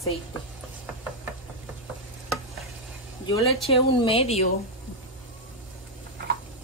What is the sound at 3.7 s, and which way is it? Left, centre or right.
Speech, centre.